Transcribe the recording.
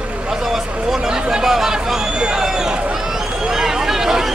Sasa wasipoona mtu ambaye anafahamu vile.